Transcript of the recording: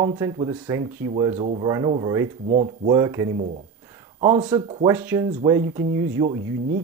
Content with the same keywords over and over. It won't work anymore. Answer questions where you can use your unique